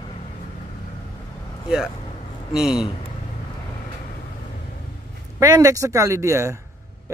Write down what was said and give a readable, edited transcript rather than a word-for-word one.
Ya, nih. Pendek sekali dia.